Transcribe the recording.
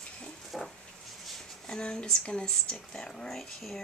Okay. And I'm just going to stick that right here.